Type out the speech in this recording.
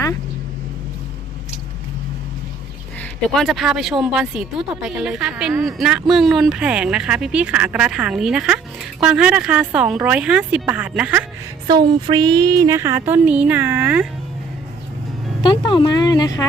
เดี๋ยวกวางจะพาไปชมบอนสีตู้ต่อไปกันเลยค่ะเป็นณเมืองนนท์แผงนะคะ พี่ๆขากระถางนี้นะคะ กวางให้ราคา 250 บาทนะคะส่งฟรีนะคะ ต้นนี้นะ ต้นต่อมานะคะ